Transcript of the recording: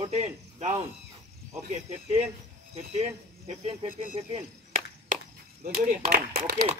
14 down. Okay, 15, 15, 15, 15, 15. Down. Okay.